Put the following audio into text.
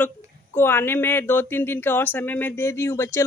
को आने में 2-3 दिन का और समय मैं दे दी हूँ बच्चे।